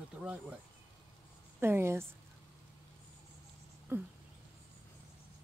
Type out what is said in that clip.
It the right way. There he is.